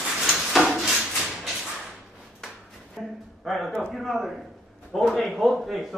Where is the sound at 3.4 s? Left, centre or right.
Centre.